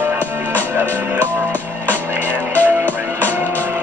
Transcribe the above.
And I'm thinking about the government, the man in a trench coat.